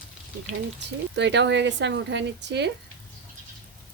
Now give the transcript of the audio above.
উঠাই নিচ্ছি। তো এটাও হয়ে গেছে, আমি উঠাই নিচ্ছি।